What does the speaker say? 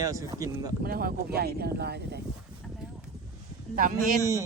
วสู่กินเนาะ มันได้หอยกบใหญ่เนี่ยลายแท้ๆ ตำเห็ด